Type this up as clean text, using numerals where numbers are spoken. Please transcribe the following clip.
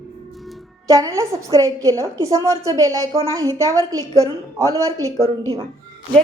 चॅनलला सबस्क्राईब केलं की समोरचं बेल आयकॉन आहे, त्यावर क्लिक करून ऑलवर क्लिक करून ठेवा.